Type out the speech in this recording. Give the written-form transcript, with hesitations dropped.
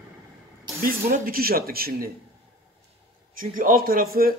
Biz buna dikiş attık şimdi. Çünkü alt tarafı